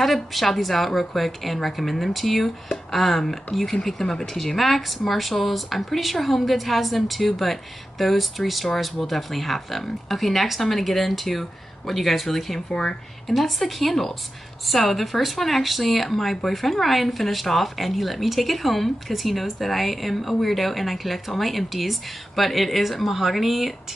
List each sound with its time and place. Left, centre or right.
0.0 s a woman's voice: centre
12.5 s speech: centre
13.3 s a woman's voice: centre